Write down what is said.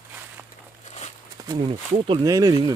นู่นๆ โอ้ ต้นใหญ่เลยนี่